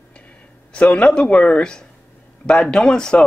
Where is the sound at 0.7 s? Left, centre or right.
Centre.